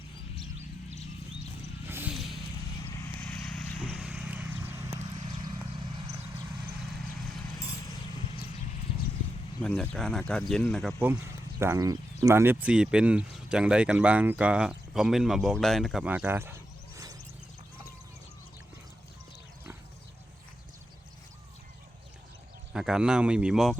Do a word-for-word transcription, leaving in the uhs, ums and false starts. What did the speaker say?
บรรยากาศอากาศเย็นนะครับผมต่างบ้าน FC เป็นจังใดกันบ้างก็คอมเมนต์มาบอกได้นะครับอากาศ อากาศหนาวไม่มีหมอก